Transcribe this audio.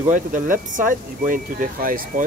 You go to the left side, you go into the highest point.